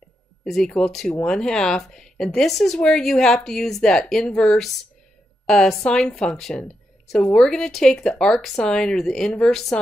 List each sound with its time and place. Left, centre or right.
0.5 s speech: centre